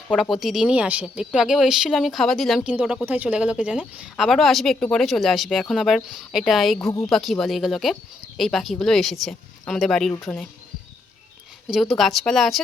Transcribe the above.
ওরা প্রতিদিনই আসে। একটু আগেও এসেছিলো, আমি খাবার দিলাম, কিন্তু ওরা কোথায় চলে গেলো কে জানে। আবারও আসবে, একটু পরে চলে আসবে। এখন আবার এটা এই ঘুঘু পাখি বলে এগুলোকে, এই পাখিগুলো এসেছে আমাদের বাড়ির উঠোনে। যেহেতু গাছপালা আছে।